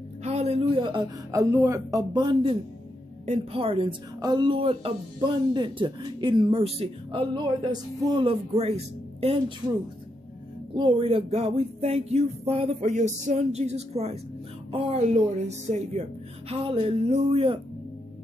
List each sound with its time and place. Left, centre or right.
0.2 s a woman's voice: right
10.7 s a woman's voice: right